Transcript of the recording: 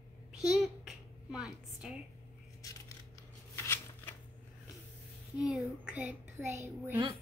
Pink monster. You could play with.